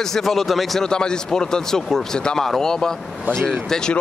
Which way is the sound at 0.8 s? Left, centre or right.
Centre.